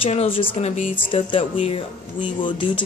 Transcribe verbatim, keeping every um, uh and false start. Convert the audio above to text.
Channel is just gonna be stuff that we we will do.